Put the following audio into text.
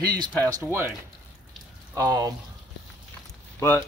He's passed away. But